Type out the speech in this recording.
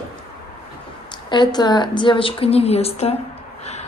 Это девочка-невеста.